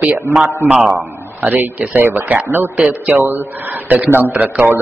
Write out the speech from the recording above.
ពាក្យម៉ត់ហ្មង រាជសេវកៈនោះទើបចូលទៅក្នុងត្រកូល។